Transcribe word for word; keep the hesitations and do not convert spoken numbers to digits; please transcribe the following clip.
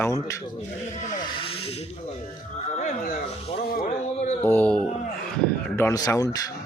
Sound O Don sound.